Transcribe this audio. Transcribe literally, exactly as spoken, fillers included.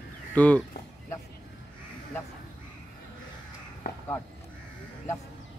Two. Left, left, guard, left.